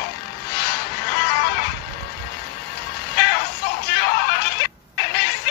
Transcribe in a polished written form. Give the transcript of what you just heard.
Eu sou Diana de Temiscira!